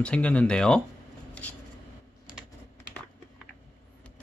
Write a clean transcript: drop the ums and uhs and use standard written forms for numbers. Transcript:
생겼는데요.